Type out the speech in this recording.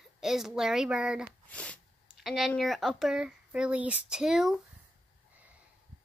Is Larry Bird. And then your upper release 2.